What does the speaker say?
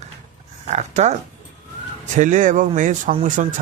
একটা ছেলে এবং মেয়ের সংমিশ্রণ।